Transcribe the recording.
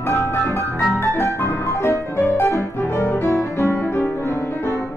(no speech)